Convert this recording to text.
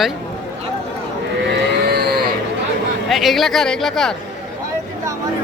এগুলা কার? এগুলা কার?